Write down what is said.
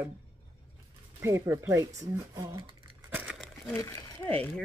Paper plates and all. Okay, here.